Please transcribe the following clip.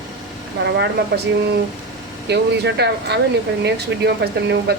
મારા વાળમાં પછી હું કેવું રિઝલ્ટ આવે ને પછી નેક્સ્ટ વિડીયોમાં પછી તમને હું.